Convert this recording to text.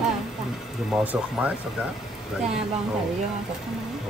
យកមកស្រុកខ្មែរសុទ្ធចា ចាបងត្រូវយកមកស្រុកខ្មែរ។